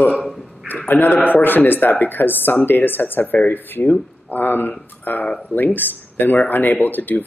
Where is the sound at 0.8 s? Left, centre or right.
Left.